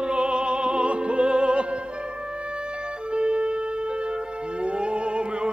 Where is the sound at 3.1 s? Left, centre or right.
Right.